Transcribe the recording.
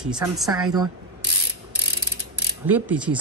Chỉ Sunshine thôi. Clip thì chỉ.